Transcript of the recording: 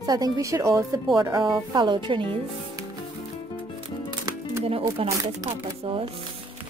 So I think we should all support our fellow Trinis. I'm gonna open up this pepper sauce.